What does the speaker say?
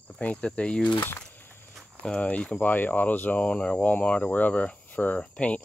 The paint that they use, you can buy at AutoZone or Walmart or wherever for paint.